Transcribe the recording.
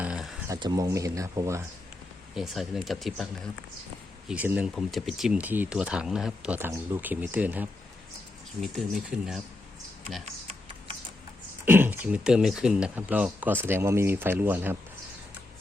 อาจจะมองไม่เห็นนะ เพราะว่า นี่สายที่หนึ่งจับที่ปลั๊กนะครับ อีกเส้นหนึ่งผมจะไปจิ้มที่ตัวถังนะครับ ตัวถังดูเข็มมิเตอร์นะครับ เข็มมิเตอร์ไม่ขึ้นนะครับ นะ เข็มมิเตอร์ไม่ขึ้นนะครับแล้วก็แสดงว่าไม่มีไฟรั่วนะครับ